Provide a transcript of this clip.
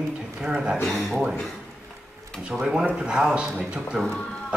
Take care of that young boy. And so they went up to the house and they took the